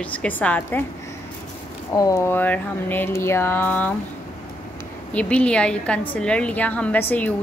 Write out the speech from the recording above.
के साथ है। और हमने लिया ये भी लिया, ये कंसीलर लिया। हम वैसे यूज़।